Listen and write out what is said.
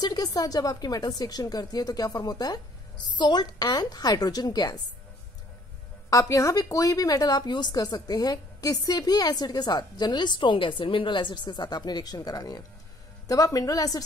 के साथ जब आपकी मेटल रिएक्शन करती है तो क्या फॉर्म होता है? Salt and hydrogen gas. आप यहां भी कोई भी मेटल आप यूज कर सकते हैं किसी भी एसिड के साथ, generally strong acid, mineral acids के साथ आपने रिएक्शन करानी है। जब आप मिनरल एसिड्स